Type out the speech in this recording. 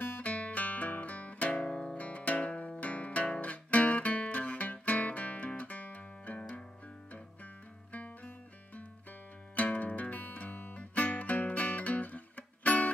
(no speech)